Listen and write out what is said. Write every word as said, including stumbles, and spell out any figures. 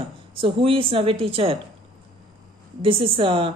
So who is now a teacher? This is uh,